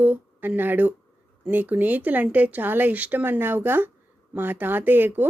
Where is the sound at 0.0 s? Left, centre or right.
Right.